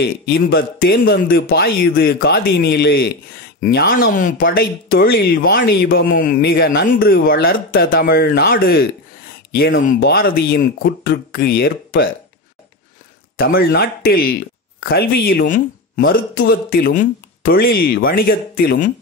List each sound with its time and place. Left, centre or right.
0.0 s speech: left
9.6 s speech: left
13.4 s speech: left